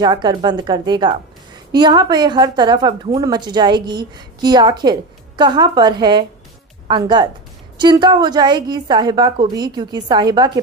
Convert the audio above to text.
जाकर बंद कर देगा। यहाँ पे हर तरफ अब ढूंढ मच जाएगी कि आखिर कहाँ पर है अंगद। चिंता हो जाएगी साहिबा को भी, क्योंकि साहिबा के